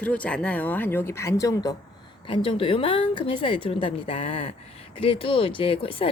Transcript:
들어오지 않아요. 한 여기 반 정도 요만큼 햇살이 들어온답니다. 그래도 이제 햇살이.